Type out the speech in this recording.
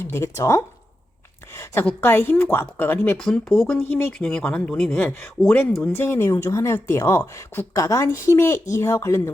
되겠죠. 자, 국가의 힘과 국가 간 힘의 분포 혹은 힘의 균형에 관한 논의는 오랜 논쟁의 내용 중 하나였대요. 국가 간 힘의 이해와 관련된.